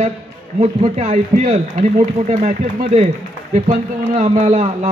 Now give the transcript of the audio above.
मोठमोठ्या IPL आणि मोठमोठ्या मॅचेसमध्ये ते पंच म्हणून आम्हाला.